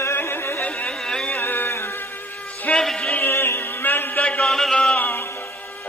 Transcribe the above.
Sevgim, mən də qanıram.